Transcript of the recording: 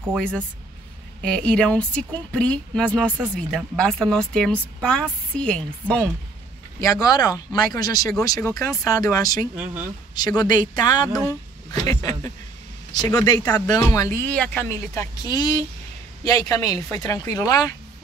Coisas irão se cumprir nas nossas vidas. Basta nós termos paciência. Bom, e agora, ó, Michael já chegou, chegou cansado, eu acho, hein? Uhum. Chegou deitado. Cansado. Chegou deitadão ali, a Camille tá aqui. E aí, Camille, foi tranquilo lá?